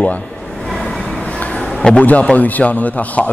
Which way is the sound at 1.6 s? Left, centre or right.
Centre.